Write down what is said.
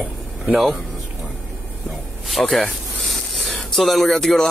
No? Not at this point. No. Okay. So then we're going to have to go to the